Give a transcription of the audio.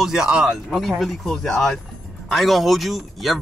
Close your eyes. Really, really close your eyes. I ain't going to hold you. Your